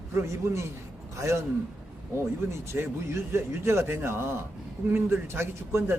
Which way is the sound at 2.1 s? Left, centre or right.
Right.